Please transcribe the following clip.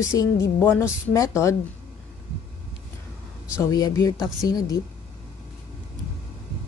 Using the bonus method, so we have here Tuxina Deep.